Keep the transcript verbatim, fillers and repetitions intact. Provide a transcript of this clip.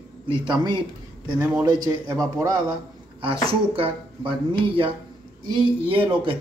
Listamil, tenemos leche evaporada, azúcar, vainilla y hielo que